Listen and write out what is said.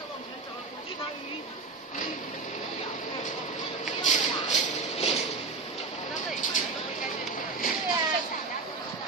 往前走了，我去拿雨衣。到这里本来就不应该进去。对啊。